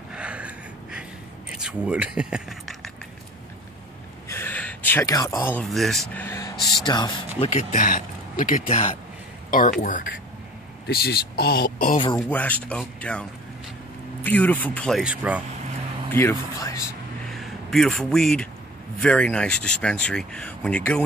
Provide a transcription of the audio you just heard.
It's wood. Check out all of this stuff. Look at that. Look at that artwork. This is all over West Oaktown. Beautiful place, bro. Beautiful place. Beautiful weed. Very nice dispensary. When you go